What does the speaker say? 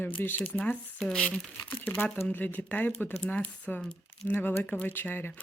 Більшість з нас, хіба там для дітей буде в нас невелика вечеря.